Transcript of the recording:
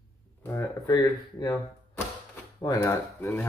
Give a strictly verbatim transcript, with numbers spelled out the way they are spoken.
But I figured, you know, why not? And